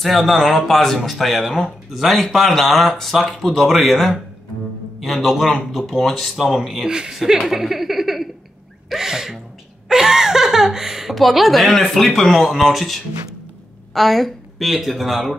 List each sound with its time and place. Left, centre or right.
0.0 s a woman's voice: centre
8.8 s sneeze: centre
9.8 s speech: centre